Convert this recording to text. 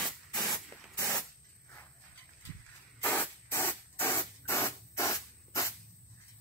(no speech)